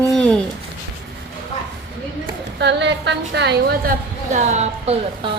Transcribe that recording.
ตอนแรกตั้งใจว่าจะเปิดตอน